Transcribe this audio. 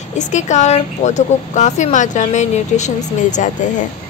इसके कारण पौधों को काफ़ी मात्रा में न्यूट्रिशंस मिल जाते हैं।